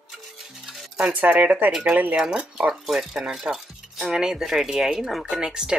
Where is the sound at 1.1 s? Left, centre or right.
Right.